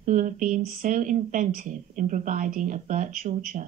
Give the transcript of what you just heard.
who have been so inventive in providing a virtual church.